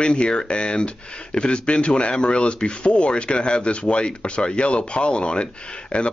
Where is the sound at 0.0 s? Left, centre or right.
Left.